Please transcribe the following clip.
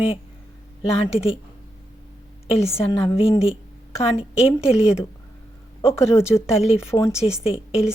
లాంటిది. ఎలిసా నవ్వింది. కానీ ఏం తెలియదు. ఒకరోజు తల్లి ఫోన్ చేస్తే.